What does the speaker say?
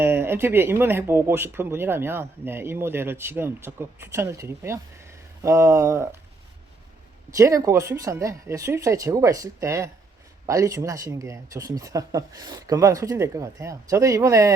MTB에 입문해보고 싶은 분이라면 네, 이 모델을 지금 적극 추천을 드리고요. GLM코가 수입사인데 수입사에 재고가 있을 때 빨리 주문하시는 게 좋습니다. 금방 소진될 것 같아요. 저도 이번에